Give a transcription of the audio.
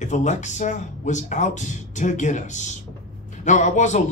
If Alexa was out to get us. Now, I was a